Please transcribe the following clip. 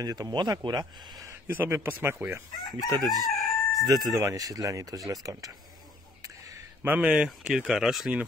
Będzie to młoda kura i sobie posmakuje. I wtedy zdecydowanie się dla niej to źle skończy. Mamy kilka roślin.